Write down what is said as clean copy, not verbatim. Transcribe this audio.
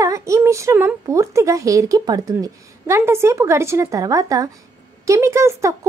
ఈ మిశ్రమం పూర్తిగా హెయిర్కి పడుతుంది. గంట సేపు గడిచిన తర్వాత కెమికల్స్ తక్కువ.